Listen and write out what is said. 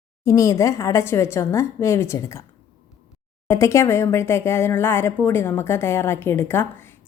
ഇനി ഇത് അടച്ചു വെച്ചൊന്ന് വേവിച്ചെടുക്കാം. ഏത്തയ്ക്ക വേകുമ്പോഴത്തേക്ക് അതിനുള്ള അരപ്പ് കൂടി നമുക്ക് തയ്യാറാക്കിയെടുക്കാം.